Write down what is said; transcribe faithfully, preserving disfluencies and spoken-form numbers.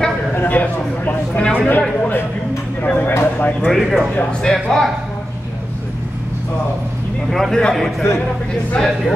Yes. And now when you're ready. There you go. Stand by. I'm not hearing anything.